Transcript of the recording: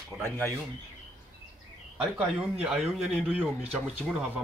Ko nanywa yumye. Ariko ayumye ninde uyumisha mu kibuno hava.